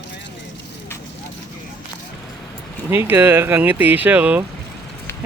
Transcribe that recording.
Hey, kangiti siya oh.